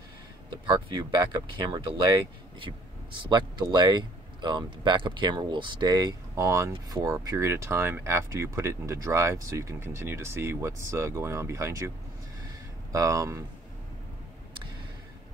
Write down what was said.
The ParkView backup camera delay. If you select delay, the backup camera will stay on for a period of time after you put it into drive, so you can continue to see what's going on behind you.